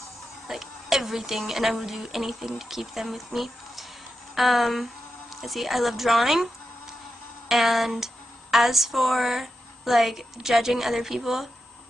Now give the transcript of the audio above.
Like everything, and I will do anything to keep them with me. Let's see, I love drawing, and as for like judging other people,